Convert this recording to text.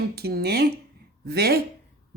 Temkinli ve